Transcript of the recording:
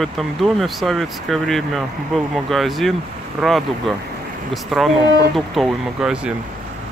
В этом доме в советское время был магазин «Радуга», гастроном, продуктовый магазин.